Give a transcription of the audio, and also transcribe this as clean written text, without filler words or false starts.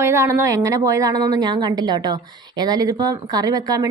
പോയതാണെന്നോ എങ്ങനെ പോയതാണെന്നോ ഒന്നും ഞാൻ കണ്ടില്ല കേട്ടോ. ഏതായാലും ഇതിപ്പം കറി വെക്കാൻ വേണ്ടി.